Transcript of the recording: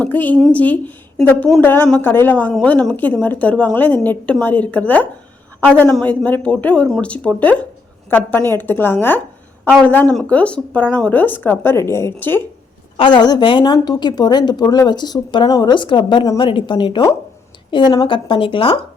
நமக்கு இஞ்சி இந்த பூண்டெல்லாம் நம்ம கடையில் வாங்கும்போது நமக்கு இது மாதிரி தருவாங்களே, இந்த நெட்டு மாதிரி இருக்கிறத அதை நம்ம இது மாதிரி போட்டு ஒரு முடிச்சு போட்டு கட் பண்ணி எடுத்துக்கலாங்க. அவ்வளோதான், நமக்கு சூப்பரான ஒரு ஸ்க்ரப்பர் ரெடி ஆயிடுச்சு. அதாவது வேணான்னு தூக்கி போகிற இந்த பொருளை வச்சு சூப்பரான ஒரு ஸ்க்ரப்பர் நம்ம ரெடி பண்ணிட்டோம். இதை நம்ம கட் பண்ணிக்கலாம்.